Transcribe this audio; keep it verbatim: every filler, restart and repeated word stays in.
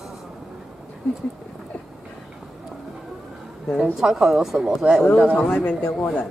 可能窗口有什么，所以食物从那边丢过来。